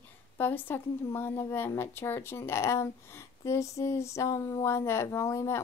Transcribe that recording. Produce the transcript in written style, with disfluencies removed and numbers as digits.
But I was talking to one of them at church, and this is one that I've only met.